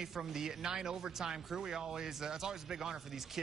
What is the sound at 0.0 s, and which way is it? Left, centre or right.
Speech, centre.